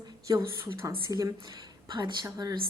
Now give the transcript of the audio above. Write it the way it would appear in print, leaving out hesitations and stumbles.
Yavuz Sultan Selim padişahlar arasında.